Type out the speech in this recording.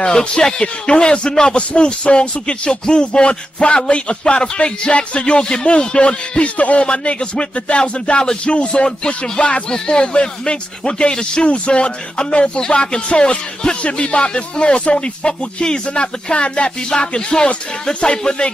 Yo, check it. Yo, here's another smooth song, so get your groove on. Violate or try to fake jacks and you'll get moved on. Peace to all my niggas with the $1,000 jewels on. Pushing rides with full-length minks with gator shoes on. I'm known for rocking tours. Picture me mopping floors. Only fuck with keys and not the kind that be locking doors. The type of nigga.